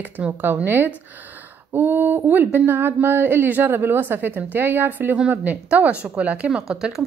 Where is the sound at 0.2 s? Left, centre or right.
Right.